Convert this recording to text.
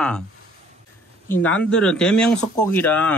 이 난들은 대명석곡이랑